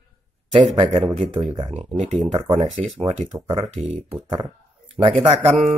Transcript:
C bagian begitu juga nih. Ini diinterkoneksi semua, ditukar, diputar. Nah, kita akan